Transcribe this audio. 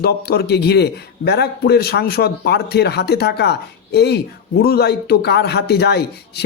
দপ্তরকে ঘিরে। ব্যারাকপুরের সাংসদ পার্থের হাতে থাকা এই গুরুদায়িত্ব কার হাতে যায়?